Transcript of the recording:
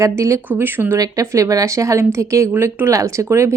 দিলে খুবই সুন্দর একটা ফ্লেভার আসে হালিম থেকে। এগুলো একটু লালচে করে।